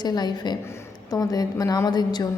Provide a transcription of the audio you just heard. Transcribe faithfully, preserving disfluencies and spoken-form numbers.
লাইফে তোমাদের, মানে আমাদের জন্য।